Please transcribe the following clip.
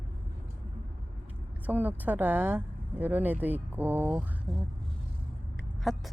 송록철화 요런 애도 있고 하트.